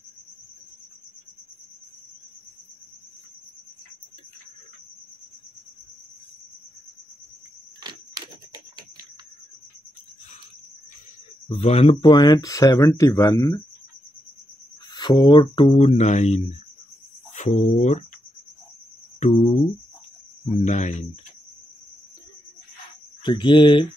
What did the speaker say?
1.71429 429। तो ये।